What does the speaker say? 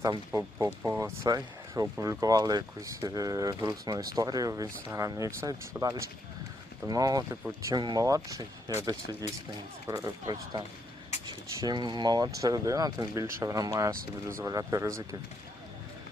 Там по цей, опублікували якусь грустну історію в інстаграмі і все, і пішло далі. Тому, типу, чим молодший, я десь в якійсь книзі це прочитав, що чим молодша людина, тим більше вона має собі дозволяти ризиків.